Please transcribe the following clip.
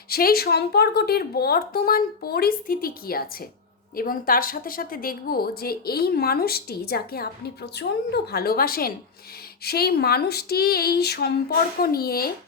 সেই সম্পর্কটির বর্তমান পরিস্থিতি কি আছে, এবং তার সাথে সাথে দেখব যে এই মানুষটি যাকে আপনি প্রচণ্ড ভালোবাসেন, সেই মানুষটি এই সম্পর্ক নিয়ে।